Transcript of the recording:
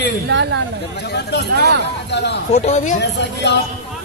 ला ला ला। Photo में भी है? जैसा कि आप।